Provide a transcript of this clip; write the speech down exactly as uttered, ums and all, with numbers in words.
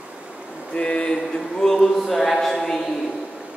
The, the rules are actually.